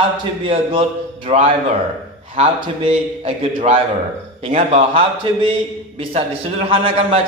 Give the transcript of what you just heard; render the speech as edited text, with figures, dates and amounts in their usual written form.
To be a good driver. How to be a good driver. Ingat bahwa have to be bisa disederhanakan.